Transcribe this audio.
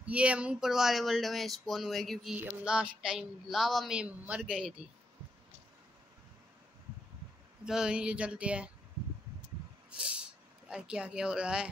ये हम ऊपर वाले वर्ल्ड में स्पॉन हुए क्योंकि हम लास्ट टाइम लावा में मर गए थे। चलो नीचे चलते हैं। यार क्या क्या हो रहा है।